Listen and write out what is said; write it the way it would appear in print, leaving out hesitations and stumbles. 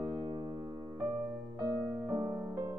(no speech)